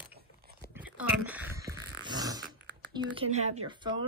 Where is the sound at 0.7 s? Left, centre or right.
Centre.